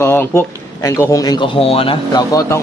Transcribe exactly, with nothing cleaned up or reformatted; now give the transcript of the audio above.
กองพวกแอลกอฮอล์แอลกอฮอล์นะเราก็ต้อง